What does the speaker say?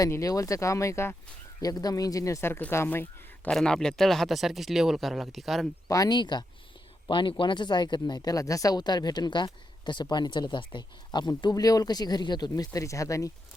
आणि लेवलचं काम आहे का, एकदम इंजिनियरसारखं काम आहे. कारण आपल्या तळ हातासारखीच लेवल करावं लागते. कारण पाणी का, पाणी कोणाचंच ऐकत नाही. त्याला जसा उतार भेटन का तसं पाणी चालत असतंय. आपण ट्यूब लेवल कशी घरी घेतो मिस्त्रीच्या हाताने.